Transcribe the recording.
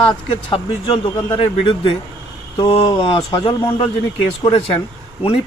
আজকে 26 জন দোকানদারের বিরুদ্ধে তো সজল মণ্ডল যিনি কেস করেছেন উনি